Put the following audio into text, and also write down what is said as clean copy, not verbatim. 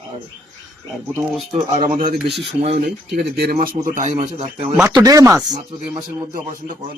আর আর প্রথম অবস্থা, আর আমাদের হাতে বেশি সময়ও নেই, ঠিক আছে, 1.5 মাস মতো টাইম আছে ডাক্তার আমাদের। মাত্র 1.5 মাস? মাত্র 1.5 মাসের মধ্যে অপারেশনটা করা।